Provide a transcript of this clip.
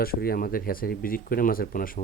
সরাসরি আমাদের hatchery visit করে মাছের পোনা।